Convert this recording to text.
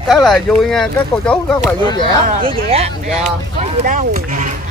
Rất là vui nha các cô chú, rất là vui vẻ. Vui vẻ. Dạ. Có gì đâu.